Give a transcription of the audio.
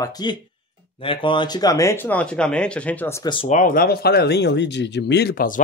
Aqui, né? Antigamente, não, antigamente a gente, as pessoal dava um farelinho ali de milho para as